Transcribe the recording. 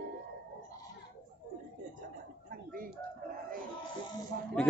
Iki.